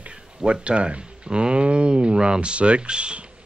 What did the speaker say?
What time? Oh, around 6.